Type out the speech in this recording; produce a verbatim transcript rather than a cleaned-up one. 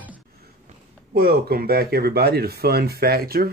Welcome back, everybody, to Fun Factor.